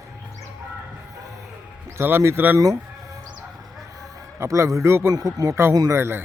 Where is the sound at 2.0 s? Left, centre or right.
Right.